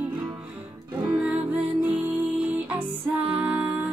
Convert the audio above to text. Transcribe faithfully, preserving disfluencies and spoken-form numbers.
Unavený a sám.